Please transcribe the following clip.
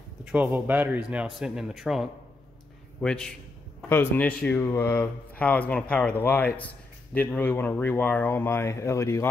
The 12-volt battery is now sitting in the trunk, which posed an issue of how I was going to power the lights. Didn't really want to rewire all my LED